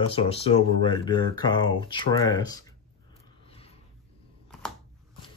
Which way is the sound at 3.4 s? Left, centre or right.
Centre.